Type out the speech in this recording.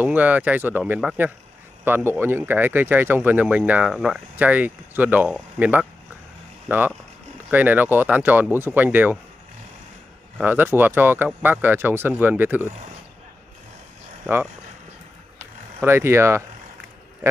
Giống chay ruột đỏ miền Bắc nhé. Toàn bộ những cái cây chay trong vườn nhà mình là loại chay ruột đỏ miền Bắc. Đó, cây này nó có tán tròn, bốn xung quanh đều. Đó, rất phù hợp cho các bác trồng sân vườn biệt thự. Đó. Sau đây thì